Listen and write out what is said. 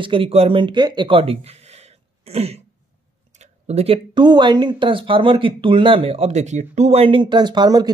इसके रिक्वायरमेंट के अकॉर्डिंग। तो देखिए to winding transformer की तुलना में, अब देखिए to winding transformer की